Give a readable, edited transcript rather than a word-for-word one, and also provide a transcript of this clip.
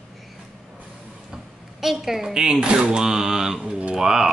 Anchor. Anchor one. Wow.